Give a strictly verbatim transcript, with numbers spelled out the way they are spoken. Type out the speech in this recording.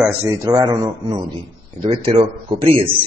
Si ritrovarono nudi e dovettero coprirsi.